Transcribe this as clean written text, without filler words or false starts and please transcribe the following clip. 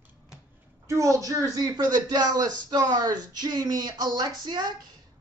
Dual jersey for the Dallas Stars, Jamie Oleksiak.